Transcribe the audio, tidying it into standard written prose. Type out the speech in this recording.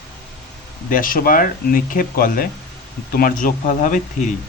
150 বার নিক্ষেপ করলে তোমার যোগফল হবে 3।